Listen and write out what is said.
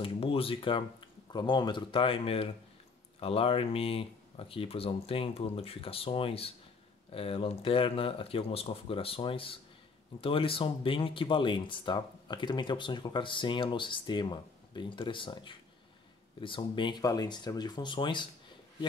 De música, cronômetro, timer, alarme, aqui previsão do tempo, notificações, lanterna, aqui algumas configurações. Então eles são bem equivalentes, tá? Aqui também tem a opção de colocar senha no sistema, bem interessante. Eles são bem equivalentes em termos de funções. E